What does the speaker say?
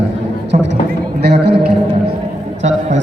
처음부터 내가 끊을게. 자.